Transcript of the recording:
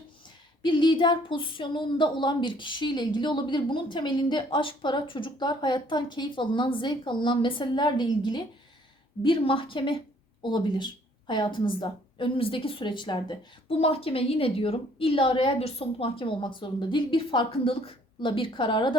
Bir lider pozisyonunda olan bir kişiyle ilgili olabilir. Bunun temelinde aşk, para, çocuklar, hayattan keyif alınan, zevk alınan meselelerle ilgili bir mahkeme olabilir hayatınızda, önümüzdeki süreçlerde. Bu mahkeme yine diyorum illa reel bir somut mahkeme olmak zorunda değil. Bir farkındalıkla bir karara da